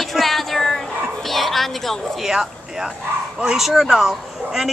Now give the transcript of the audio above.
He'd rather be on the go with you. Yeah, yeah. Well, he's sure a doll. And